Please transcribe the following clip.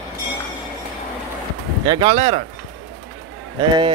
É, galera.